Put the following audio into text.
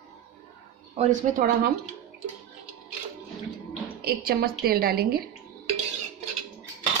और इसमें थोड़ा हम 1 चम्मच तेल डालेंगे।